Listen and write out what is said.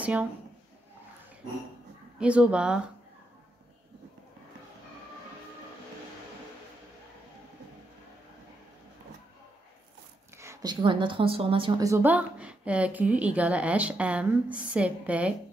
Isobare. باش كيكون عندنا transformation isobare، Q égale H M C P.